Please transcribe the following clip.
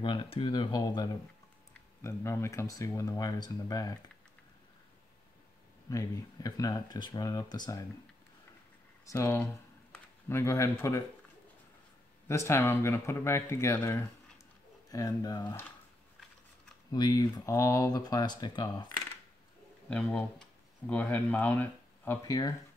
Run it through the hole that it normally comes through when the wire is in the back. Maybe. If not, just run it up the side. So I'm going to go ahead and put it, this time I'm going to put it back together and leave all the plastic off. Then we'll go ahead and mount it up here.